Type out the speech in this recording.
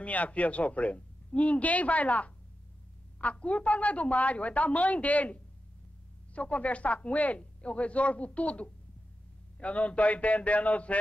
Minha filha sofrendo. Ninguém vai lá. A culpa não é do Mário, é da mãe dele. Se eu conversar com ele, eu resolvo tudo. Eu não tô entendendo você.